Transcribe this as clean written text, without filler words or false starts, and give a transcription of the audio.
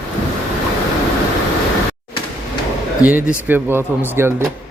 Yeni disk ve balatamız geldi.